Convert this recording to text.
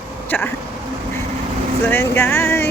Cha. So, ayan guys.